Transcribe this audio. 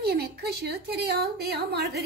Yemek kaşığı tereyağı veya margarin.